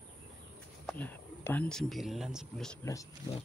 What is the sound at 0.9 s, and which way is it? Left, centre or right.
Speech, centre.